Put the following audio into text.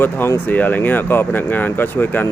ท้องเสียอะไรเงี้ยก็พนักงานก็ช่วยกัน